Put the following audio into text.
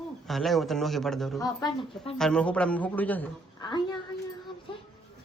હા, લાવ, હું તને નોખી પાડી દઉં. હા, પાડ નાખજો, પાડ. હાલ, મને હોપડા હોપડું જશે. અહીંયા અહીંયા આમ છે.